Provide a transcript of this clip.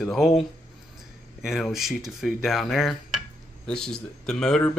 To the hole, and it'll shoot the food down there. This is the motor.